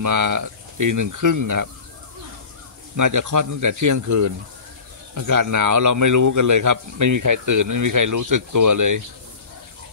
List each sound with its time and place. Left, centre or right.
0.0 s a man's voice: right
3.0 s a man's voice: right